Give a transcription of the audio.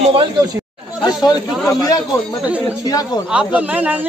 Mobile क्यों छीना? Sorry, किसको लिया कौन, मतलब छिया कौन? आप लोग मैन।